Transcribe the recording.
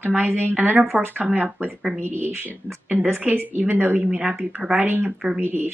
Optimizing, and then of course coming up with remediations. In this case, even though you may not be providing remediation